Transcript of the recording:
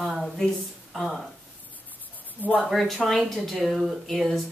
What we're trying to do is